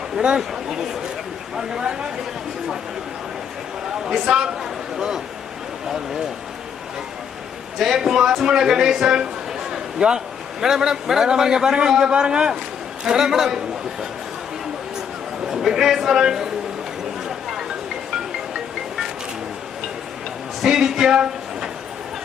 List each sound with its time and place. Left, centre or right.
0.3 s a man's voice: centre
4.0 s a man's voice: centre
7.8 s a man's voice: centre
9.7 s a sound: centre
10.6 s a man's voice: centre
15.4 s speech: centre
20.6 s a sound: centre